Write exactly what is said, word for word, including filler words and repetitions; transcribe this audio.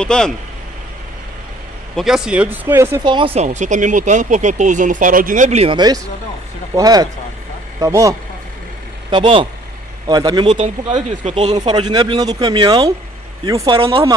Multando? Porque assim, eu desconheço a informação. O senhor tá me multando porque eu tô usando farol de neblina, não é isso? Cidadão, você já foi Correto? orientado, tá? Tá bom? Tá bom? Olha, tá me multando por causa disso, que eu tô usando o farol de neblina do caminhão e o farol normal.